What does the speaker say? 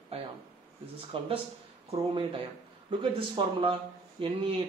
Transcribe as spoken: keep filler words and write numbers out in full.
ion. This is called as chromate ion. Look at this formula, Na.